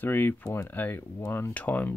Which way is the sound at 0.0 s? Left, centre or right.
Left.